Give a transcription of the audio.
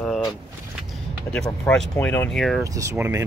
A different price point on here. This is one of my